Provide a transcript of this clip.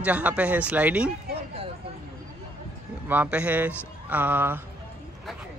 जहाँ पे है स्लाइडिंग, वहाँ पे है।